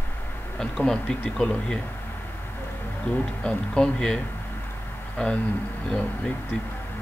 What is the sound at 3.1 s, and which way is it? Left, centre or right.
Speech, centre.